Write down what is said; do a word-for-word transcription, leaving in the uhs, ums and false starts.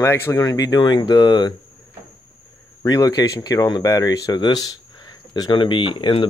I'm actually gonna be doing the relocation kit on the battery. So this is gonna be in the